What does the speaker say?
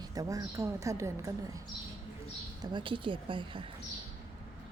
แต่ว่าก็ถ้าเดินก็เหนื่อย แต่ว่าขี้เกียจไปค่ะ